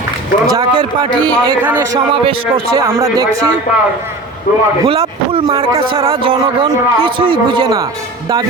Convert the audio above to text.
Zaker party এখানে সমাবেশ করছে, আমরা দেখছি। গোলাপ ফুল মার্কা ছাড়া জনগণ কিছুই বুঝে না দাবি।